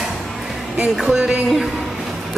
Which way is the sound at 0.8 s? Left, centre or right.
Centre.